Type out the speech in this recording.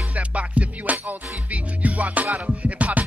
That box if you ain't on TV, you rock bottom and pop.